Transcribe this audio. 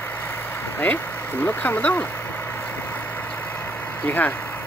哎，怎么都看不到了？你看。